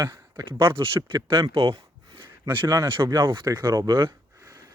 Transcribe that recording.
Takie bardzo szybkie tempo nasilania się objawów tej choroby.